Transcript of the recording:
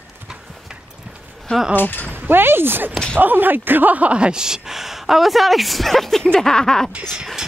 Uh-oh. Wait! Oh my gosh! I was not expecting that.